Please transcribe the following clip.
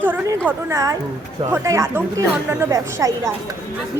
ধরনের ঘটায় আতঙ্কে অন্যান্য ব্যবসায়ীরা।